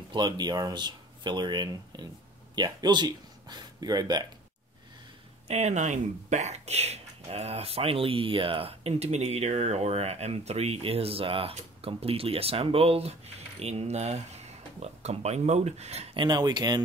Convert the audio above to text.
Plug the arms filler in, and yeah, you'll see. Be right back. And I'm back. Finally, Intimidator or M3 is completely assembled in combined mode, and now we can